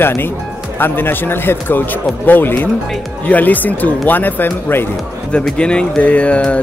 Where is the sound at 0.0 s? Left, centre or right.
Left.